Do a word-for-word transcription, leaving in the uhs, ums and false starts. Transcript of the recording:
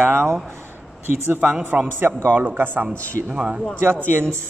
体脂肪 from 十五落到三七哈，只要坚持。